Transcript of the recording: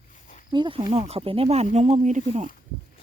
มีแต่ข้างนอกเข้าไปในบ้านยังบ่มีเด้อพี่น้อง